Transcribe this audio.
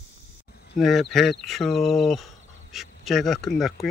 네, 배추 식재가 끝났고요.